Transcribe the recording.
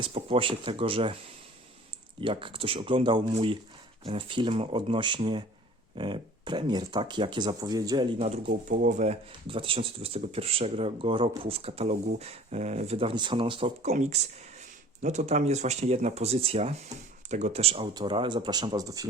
Jest pokłosie tego, że jak ktoś oglądał mój film odnośnie premier, tak, jakie zapowiedzieli na drugą połowę 2021 roku w katalogu wydawnictwa Nonstop Comics, no to tam jest właśnie jedna pozycja tego też autora. Zapraszam Was do filmu.